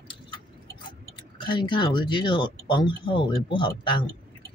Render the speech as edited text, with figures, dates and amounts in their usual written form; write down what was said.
看一看，我觉得王后也不好当。